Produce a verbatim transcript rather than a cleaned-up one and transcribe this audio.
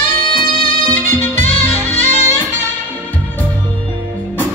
(no speech)